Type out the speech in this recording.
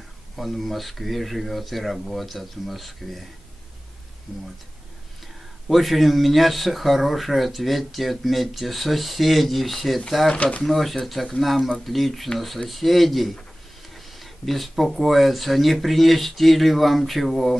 Он в Москве живет и работает в Москве. Вот. Очень у меня хорошие, отметьте, соседи все так относятся к нам отлично, соседи беспокоятся, не принести ли вам чего.